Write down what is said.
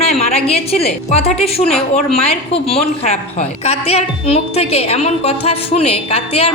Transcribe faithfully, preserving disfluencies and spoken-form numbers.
মারা গিয়েছিলে? কথাটি শুনে ওর মায়ের খুব মন খারাপ হয়। কাতিয়ার মুখ থেকে এমন কথা শুনে কাতিয়ার।